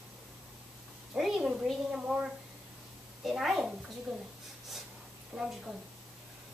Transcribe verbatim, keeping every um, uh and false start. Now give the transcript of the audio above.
You're even breathing it more than I am, because you're going like, and I'm just going.